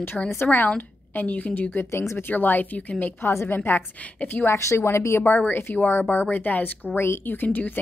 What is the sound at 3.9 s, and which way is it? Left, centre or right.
Speech, left.